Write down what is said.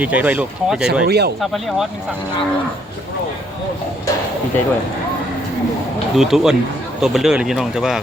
ดีใจด้วยลูกดีใจด้วย เรียว ซาฟารีฮอสมีสั่ง ดีใจด้วย ดูตัวอ้วนตัวเบลเลอร์เลยพี่น้องแต่ว่า